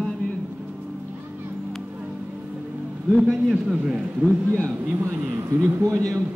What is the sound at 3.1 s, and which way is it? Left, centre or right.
Speech, centre.